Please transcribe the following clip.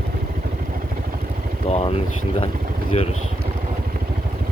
Doğanın içinden gidiyoruz.